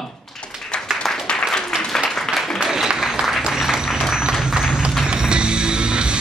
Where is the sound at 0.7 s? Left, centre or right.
Left.